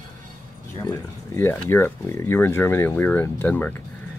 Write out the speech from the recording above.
Germany. Yeah, Europe. You were in Germany and we were in Denmark.